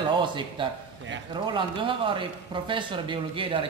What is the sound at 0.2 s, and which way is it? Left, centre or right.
Speech, centre.